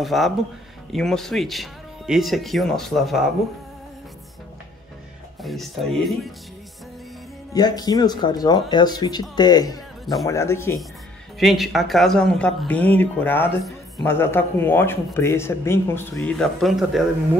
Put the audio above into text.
Lavabo e uma suíte. Esse aqui é o nosso lavabo. Aí está ele. E aqui, meus caros, ó, é a suíte térrea. Dá uma olhada aqui. Gente, a casa ela não tá bem decorada, mas ela tá com um ótimo preço, é bem construída, a planta dela é muito